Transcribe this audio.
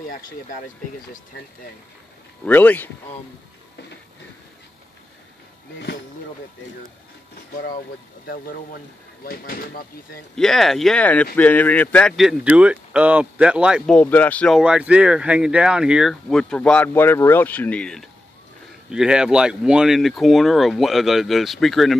Actually about as big as this tent thing. Really? Maybe a little bit bigger. But would that little one light my room up, do you think? Yeah, and if that didn't do it, that light bulb that I saw right there hanging down here would provide whatever else you needed. You could have like one in the corner or one, the speaker in the